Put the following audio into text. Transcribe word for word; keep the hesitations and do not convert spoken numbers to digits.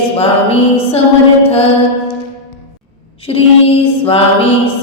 Swami Samarth. Shri Swami.